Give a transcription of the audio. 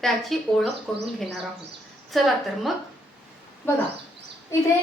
त्याची ओळख करून घेणार आहोत. चला तर मग बघा, इथे.